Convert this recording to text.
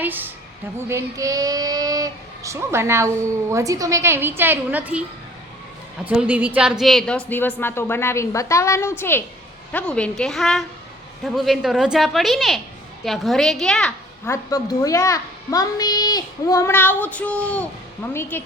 ઢબુબેન કે શું બનાવવું, હજી તો મેં કાંઈ વિચાર્યું નથી. આ જલ્દી વિચારજે, 10 દિવસમાં તો બનાવીને બતાવવાનું છે. ઢબુબેન કે હા. ઢબુબેન તો રજા પડી ને ત્યાં ઘરે ગયા, હાથ પગ ધોયા, મમ્મી હું હમણાં આવું છું. મમ્મી કે.